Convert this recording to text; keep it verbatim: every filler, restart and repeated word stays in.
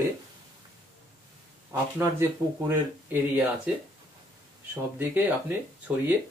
আপনার যে পুকুরের এরিয়া আছে সব দিকে আপনি ছড়িয়ে।